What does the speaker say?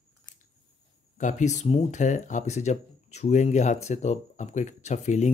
काफ़ी स्मूथ है, आप इसे जब छुएंगे हाथ से तो आपको एक अच्छा फीलिंग।